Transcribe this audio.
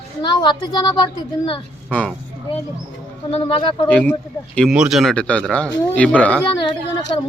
ನಾವು 10 ಜನ ಬರ್ತೀವಿ ದಿನ. ಡೈಲಿ ಒಂದೊಂದು ಮಗ ಕೊಡ ಹೋಗ್ಬಿಟ್ಟಿದ್ದ. ಈ ಮೂರು ಜನ ಡೆತ್ ಆದ್ರಾ? ಇಬ್ರಾ? ಎರಡು ಜನ ಸರ್.